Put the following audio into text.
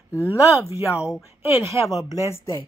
Love y'all and have a blessed day.